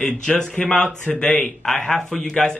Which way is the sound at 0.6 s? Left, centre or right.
Left.